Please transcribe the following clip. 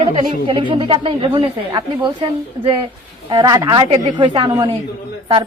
Television থেকে আপনার interview নিয়েছে, আপনি বলছেন যে রাত 2:30-এর দিক হয়েছে আনুমানিক। তার।